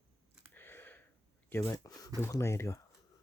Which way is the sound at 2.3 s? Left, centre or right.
Left.